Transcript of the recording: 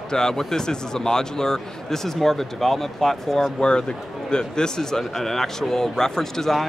What this is is a modular, this is more of a development platform where this is an actual reference design.